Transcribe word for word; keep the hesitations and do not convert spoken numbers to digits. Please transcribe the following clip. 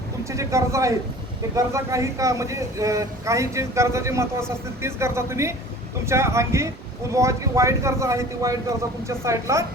तुमचे जे गरजा आहेत ते गरजा काही का म्हणजे अं, काही जे गरजा जे महत्त्वाचे असतील तेच गरजा तुम्ही तुमच्या अंगी उद्भवाची वाईट गरजा आहे ती वाईट गरजा तुमच्या साईडला.